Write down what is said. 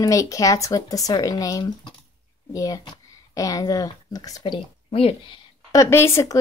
Animate cats with the certain name. Yeah, and looks pretty weird. But basically,